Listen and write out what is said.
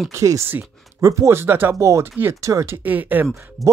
Casey reports that about 8:30 a.m.